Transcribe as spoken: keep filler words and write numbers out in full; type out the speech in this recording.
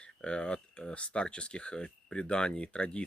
э, от э, старческих э, преданий, традиций.